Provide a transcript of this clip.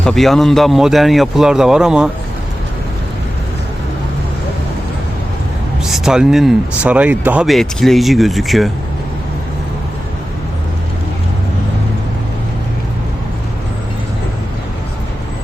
Tabii yanında modern yapılar da var ama Stalin'in sarayı daha bir etkileyici gözüküyor.